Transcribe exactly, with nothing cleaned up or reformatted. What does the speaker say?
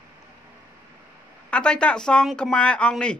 អតីតសង្ឃខ្មែរអង្គនេះ។